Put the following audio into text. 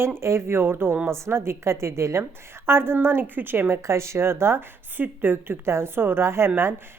Ev yoğurdu olmasına dikkat edelim. Ardından 2-3 yemek kaşığı da süt döktükten sonra hemen